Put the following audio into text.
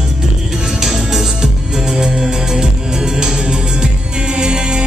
Need.